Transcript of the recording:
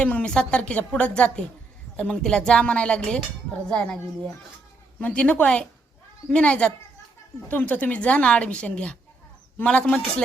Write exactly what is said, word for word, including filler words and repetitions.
मग मी सात तारखेच्या पुढंच जाते. तर मग तिला जा म्हणायला लागले, तर जायना गेली आहे. मग ती नको आहे, मी नाही जात, तुमचं तुम्ही जा ना, ॲडमिशन घ्या. मलाच म्हणतीस.